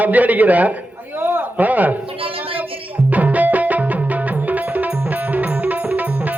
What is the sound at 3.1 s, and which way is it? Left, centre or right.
Music, right.